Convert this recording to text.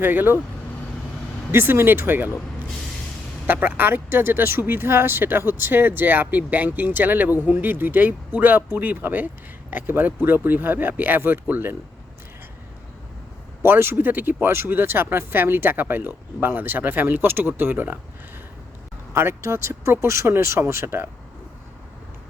হয়ে গেল? ডিসিমিনেট হয়ে গেল। তারপর আরেকটা যেটা সুবিধা সেটা হচ্ছে যে আপনি ব্যাংকিং চ্যানেল এবং হুন্ডি দুইটাই পুরাপুরিভাবে, একেবারে পুরোপুরিভাবে আপনি অ্যাভয়েড করলেন। পরের সুবিধাটা কি? পরের সুবিধা হচ্ছে আপনার ফ্যামিলি টাকা পাইলো বাংলাদেশে, আপনার ফ্যামিলি কষ্ট করতে হইলো না। আরেকটা হচ্ছে প্রপোর্শনের সমস্যাটা।